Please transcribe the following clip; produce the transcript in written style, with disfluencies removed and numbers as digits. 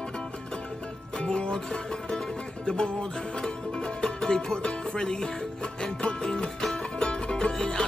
The board, they put Freddy and put in.